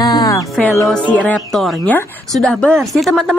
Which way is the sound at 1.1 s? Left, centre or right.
Centre.